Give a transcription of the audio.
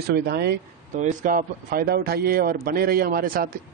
सुविधाएं, तो इसका आप फ़ायदा उठाइए और बने रहिए हमारे साथ।